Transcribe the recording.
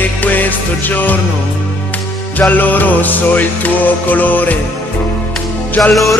Questo giorno, giallo rosso il tuo colore, giallo.